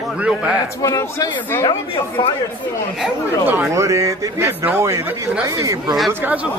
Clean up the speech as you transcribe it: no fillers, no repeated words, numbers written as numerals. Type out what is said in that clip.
Real bad. That's what I'm saying, bro. That would be a fire 2-on-2, though. Wouldn't. They'd be annoying. They'd be lame, bro. Those guys are